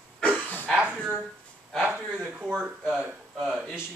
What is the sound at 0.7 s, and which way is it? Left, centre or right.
Speech, centre.